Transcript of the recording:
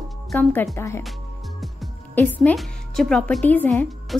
कम करता है। इसमें जो प्रॉपर्टीज़ हैं।